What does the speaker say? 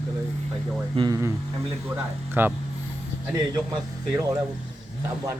ก็เลยใส่ยอย อืมอืม ให้มันเล่นตัวได้ ครับ อันนี้ยกมา4 รอบแล้ว3 วัน